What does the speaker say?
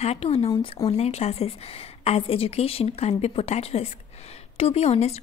Had to announce online classes as education can't be put at risk. To be honest,